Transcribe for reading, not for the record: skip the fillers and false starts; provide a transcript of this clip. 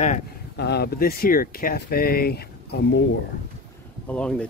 But this here, Cafe Amour, along the